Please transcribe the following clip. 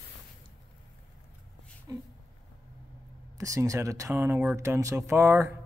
This thing's had a ton of work done so far.